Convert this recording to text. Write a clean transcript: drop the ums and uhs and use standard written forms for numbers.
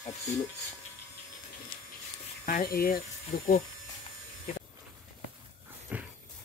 4 kilo. Ah, iya, dukuh.